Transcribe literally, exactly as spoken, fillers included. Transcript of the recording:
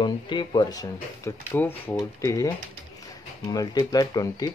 Twenty percent, तो two forty multiply twenty.